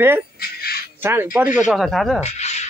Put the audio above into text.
सानो कतिको चल्छ थाहा छ?